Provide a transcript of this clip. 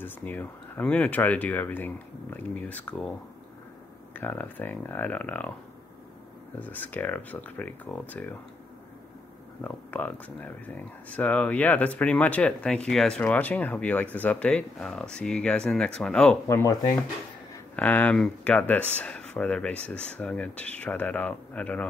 Is new. I'm gonna try to do everything like new school kind of thing. I don't know. The scarabs look pretty cool too. No bugs and everything. So yeah, that's pretty much it. Thank you guys for watching. I hope you like this update. I'll see you guys in the next one. Oh, one more thing. Got this for their bases. So I'm gonna try that out. I don't know.